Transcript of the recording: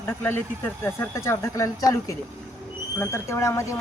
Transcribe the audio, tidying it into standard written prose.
ढकलाले ती, तर सर त्याच्यावर ढकलायला चालू केले. नंतर तेवढ्यामध्ये.